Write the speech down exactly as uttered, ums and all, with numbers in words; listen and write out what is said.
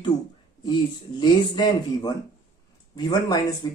Two is less than V one, V one minus V.